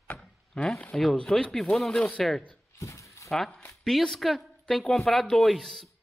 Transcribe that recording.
Né? Aí, ó, os dois pivôs não deu certo, tá? Pisca, tem que comprar dois.